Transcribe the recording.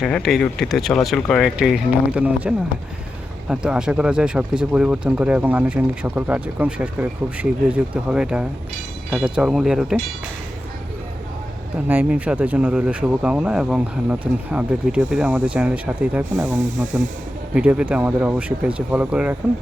এই রুটটিতে চলাচল করে একটি নিয়মিত নৌযান। তো আশা করা যায় সব কিছু পরিবর্তন করে এবং আনুষঙ্গিক সকল কার্যক্রম শেষ করে খুব শীঘ্রই যুক্ত হবে এটা ঢাকা চরমুলিয়া রুটে। তো নাইমিম সাথের জন্য রইল শুভকামনা এবং নতুন আপডেট ভিডিও পেতে আমাদের চ্যানেলের সাথেই থাকুন এবং নতুন ভিডিও পেতে আমাদের অবশ্যই পেজে ফলো করে রাখুন।